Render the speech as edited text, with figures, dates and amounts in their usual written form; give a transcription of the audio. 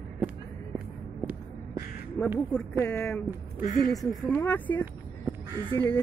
Mă bucur că zilele sunt frumoase, zilele.